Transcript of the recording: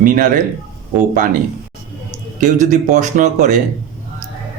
Mineral ও পানি। কেউ যদি প্রশ্ন করে।